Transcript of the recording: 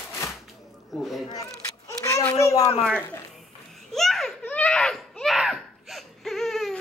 Ooh, egg. We're going to Walmart. Yeah.